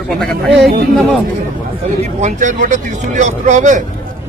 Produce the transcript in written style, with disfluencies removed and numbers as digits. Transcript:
পতাকা থাকে। তাহলে কি পঞ্চায়েত ভোটে ত্রিশুলি অস্ত্র হবে?